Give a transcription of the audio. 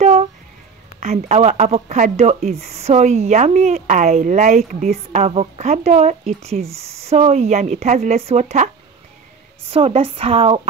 And our avocado is so yummy. I like this avocado. It is so yummy. It has less water. So that's how